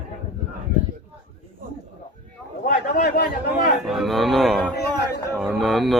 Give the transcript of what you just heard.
Давай, давай, Ваня, давай! Ано-но. Ано-но.